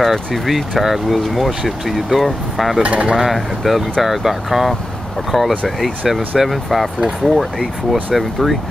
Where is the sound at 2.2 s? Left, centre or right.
Centre.